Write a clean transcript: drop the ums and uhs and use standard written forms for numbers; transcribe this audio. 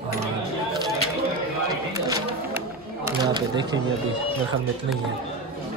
और यहाँ पे देखेंगे अभी मेरे ख्याल में इतना ही है।